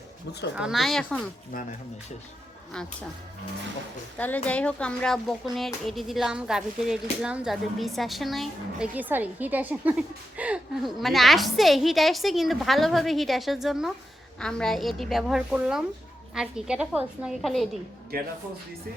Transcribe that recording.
বুঝছো? নাই এখন? না না, এখন নাই, শেষ। আচ্ছা, তাহলে যাই হোক, আমরা বকনের এডি দিলাম, গাভীদের এডি দিলাম, যাদের বীজ আসে নাই, কি সরি হিট আসে নাই, মানে আসছে, হিট আসছে, কিন্তু ভালোভাবে হিট আসার জন্য আমরা এটি ব্যবহার করলাম। আর কি ক্যাটাফলস নাকি খালি এডি? ক্যাটাফলস দিছি।